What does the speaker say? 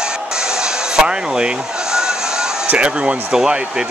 Finally, to everyone's delight, they